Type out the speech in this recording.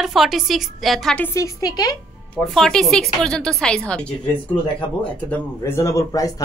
46, 36 থেকে 46 পর্যন্ত সাইজ হবে। এই যে ড্রেসগুলো দেখাবো একদম রিজনেবল প্রাইস।